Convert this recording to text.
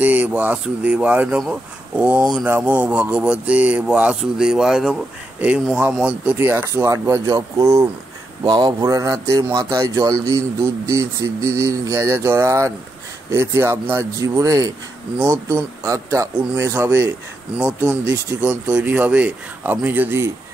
বাসুদেবায় নমঃ, ওং নমো ভগবতে বাসুদেবায় নমঃ। এই মহামন্ত্রটি 108 বার জপ করুন। বাবা ভোলানাথের মাথায় জল দিন, দুধ দিন, সিদ্ধি দিন, গেঁজা চড়ান। এতে আপনার জীবনে নতুন একটা উন্মেষ হবে, নতুন দৃষ্টিকোণ তৈরি হবে। আপনি যদি